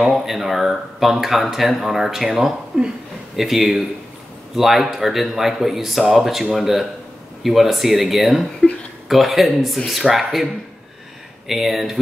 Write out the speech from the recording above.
And our bum content on our channel. If you liked or didn't like what you saw, but you want to see it again, go ahead and subscribe. And